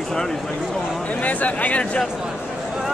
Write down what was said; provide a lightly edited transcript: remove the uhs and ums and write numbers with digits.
He's like, what's going on? Hey man, I gotta jump.